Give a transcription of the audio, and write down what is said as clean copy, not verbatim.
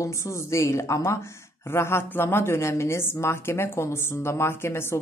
Olumsuz değil ama rahatlama döneminiz mahkeme konusunda, mahkeme.